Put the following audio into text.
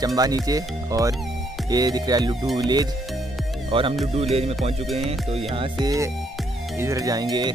चंबा नीचे और ये दिख रहा है लुड्डू विलेज, और हम लुड्डू विलेज में पहुंच चुके हैं। तो यहाँ से इधर जाएंगे।